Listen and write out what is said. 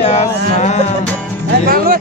Asma.